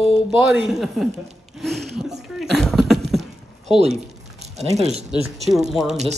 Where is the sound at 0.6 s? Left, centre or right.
Centre.